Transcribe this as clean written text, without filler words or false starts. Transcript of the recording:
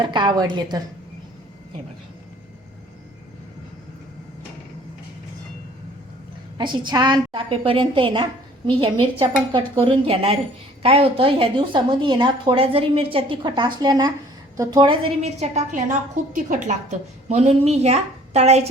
का आवडले तर. हे बघा, अशी छान तापेपर्यंत आहे ना मी ह्या मिरच्या पण कट करून घेणार आहे. काय होतं, ह्या दिवसामध्ये आहे ना थोड्या जरी मिरच्या तिखट असल्या ना तर थोड्या जरी मिरच्या टाकल्या ना खूप तिखट लागतं, म्हणून मी ह्या तळायच्या.